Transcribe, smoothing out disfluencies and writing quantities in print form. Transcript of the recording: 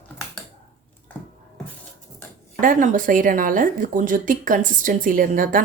அடை நம்ம செய்கிறனால இது கொஞ்சம் திக் கன்சிஸ்டன்சியில் இருந்தால் தான்.